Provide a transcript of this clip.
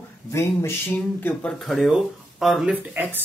Weighing machine के ऊपर खड़े हो और लिफ्ट एक्स।